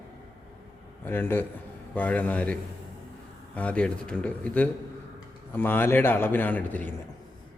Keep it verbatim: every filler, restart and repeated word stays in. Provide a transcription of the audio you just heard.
രണ്ട് വാഴനാര് ആദ്യം എടുത്തിട്ടുണ്ട്. ഇത് മാലയുടെ അളവിനാണ് എടുത്തിരിക്കുന്നത്.